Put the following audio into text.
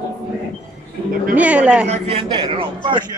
Miele. La clientela, no?